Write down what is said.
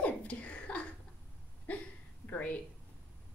Lived. Great.